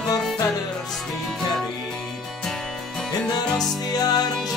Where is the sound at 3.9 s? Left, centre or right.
Left.